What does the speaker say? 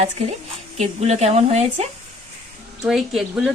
আজকের কেকগুলো কেমন হয়েছে। তো এই কেকগুলো।